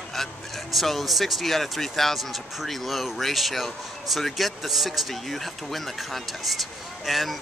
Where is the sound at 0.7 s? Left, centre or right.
Centre.